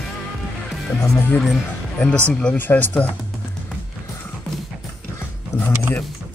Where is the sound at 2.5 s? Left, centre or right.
Left.